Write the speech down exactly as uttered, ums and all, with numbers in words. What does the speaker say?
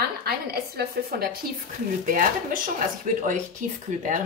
Dann einen Esslöffel von der Tiefkühlbeerenmischung. Also ich würde euch Tiefkühlbeeren